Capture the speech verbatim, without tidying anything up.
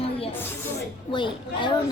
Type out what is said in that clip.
Yes. Wait, I don't.